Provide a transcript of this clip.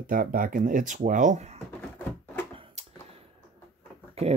Put that back in its well. Okay,